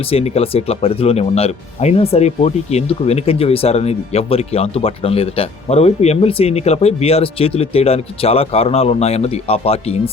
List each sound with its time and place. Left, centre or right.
0.0 s speech: left